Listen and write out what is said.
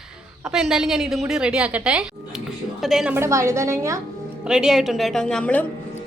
അപ്പോൾ എന്തായാലും ഞാൻ ഇതും കൂടി റെഡി ആക്കട്ടെ. അപ്പോൾ അതേ നമ്മുടെ വഴുതനങ്ങ റെഡി ആയിട്ടുണ്ട് കേട്ടോ. നമ്മൾ